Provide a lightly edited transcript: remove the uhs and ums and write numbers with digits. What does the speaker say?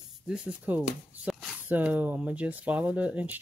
This is cool. So I'm gonna just follow the instructions.